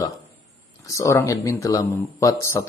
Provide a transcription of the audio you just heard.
Seorang admin telah membuat satu